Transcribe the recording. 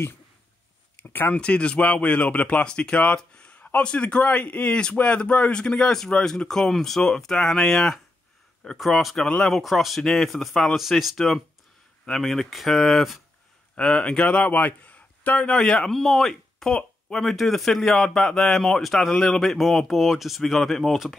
Canted as well with a little bit of plasticard. Obviously the grey is where the rows are going to go, so the rows are going to come sort of down here, across. Got a level crossing here for the fallow system. Then we're going to curve and go that way. Don't know yet. I might put, when we do the fiddle yard back there, I might just add a little bit more board just so we got a bit more to